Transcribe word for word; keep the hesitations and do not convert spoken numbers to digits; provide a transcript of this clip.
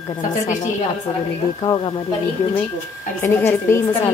गरम मसाला। आप लोगों ने देखा होगा हमारी वीडियो में, मैंने घर पे ही मसाला।